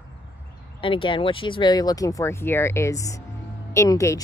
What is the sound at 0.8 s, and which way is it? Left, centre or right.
Speech, centre.